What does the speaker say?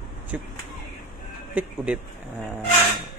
Suk tik u dep.